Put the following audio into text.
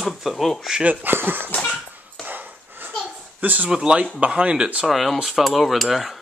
Oh shit. This is with light behind it. Sorry, I almost fell over there.